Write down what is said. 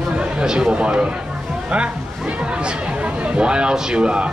那收无卖无？啊？无爱晓收啦。